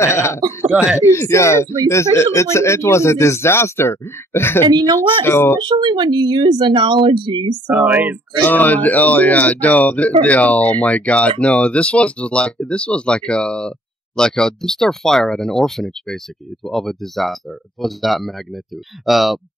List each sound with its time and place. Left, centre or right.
0.0 s speech: left
4.6 s speech: right
5.2 s speech: left
5.6 s speech: right
7.6 s speech: right
8.5 s speech: left; by 19.4 s centre